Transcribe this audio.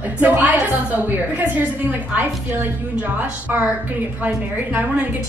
Like, to me, that sounds so weird. Because here's the thing, like, I feel like you and Josh are gonna get probably married, and I want to get to